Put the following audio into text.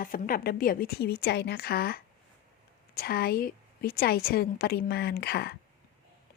สำหรับระเบียบวิธีวิจัยนะคะ ใช้วิจัยเชิงปริมาณค่ะ